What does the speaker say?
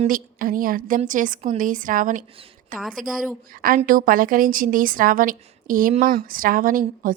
అని అర్థం చేసుకుంది శ్రావణి. తాతగారు అంటూ పలకరించింది శ్రావణి. ఏమ్మా శ్రావణి?